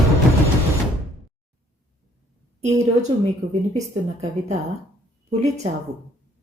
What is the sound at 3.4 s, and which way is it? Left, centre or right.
Speech, right.